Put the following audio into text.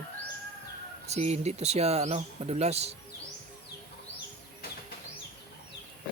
Kasi hindi to siya ano, madulas.